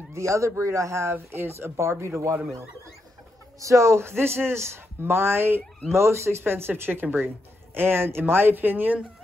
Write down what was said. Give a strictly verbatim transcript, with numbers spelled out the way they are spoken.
The other breed I have is a Barbuda Watermeal. So this is my most expensive chicken breed, and in my opinion,